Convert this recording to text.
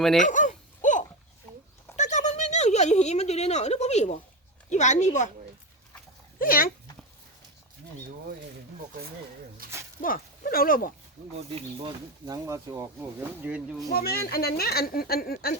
มื้อนี้ โอ้ แต่ก็มันมีแนวยั่วอยู่หีมันอยู่ในเนาะหรือบ่มีบ่อีหวานมีบ่คือหยัง มีอยู่มันบ่เคยมี บ่มันเอาเลยบ่ มันบ่ดิ้นบ่หยังว่าสิออกลูกมันยืนอยู่ บ่แม่นอันนั้นแม่อัน